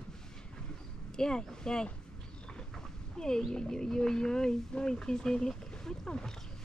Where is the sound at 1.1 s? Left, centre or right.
Centre.